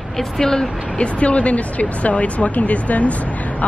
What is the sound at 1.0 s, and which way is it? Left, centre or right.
Speech, left.